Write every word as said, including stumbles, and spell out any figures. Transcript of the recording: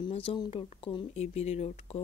Amazon dot com, eBay dot com.